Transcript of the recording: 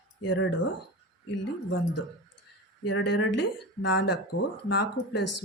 ಎರಡು, ಇಲ್ಲಿ ಒಂದು. ಎರಡೆರಡಲಿ ನಾಲ್ಕು, ನಾಲ್ಕು ಪ್ಲಸ್.